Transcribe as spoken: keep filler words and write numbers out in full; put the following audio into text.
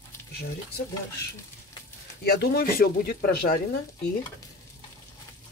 Жарится дальше. Я думаю, все будет прожарено и